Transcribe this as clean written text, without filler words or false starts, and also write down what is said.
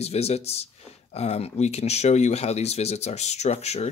Visits. We can show you how these visits are structured.